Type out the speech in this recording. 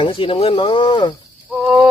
งสีน้ำเงินเนาะ โอ้